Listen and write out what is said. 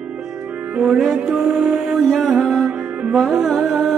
उड़े तू यहाँ वहाँ।